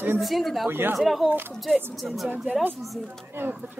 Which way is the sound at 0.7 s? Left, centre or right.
Right.